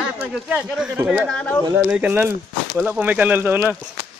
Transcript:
Wala na kanal. Wala pa may kanal sa una.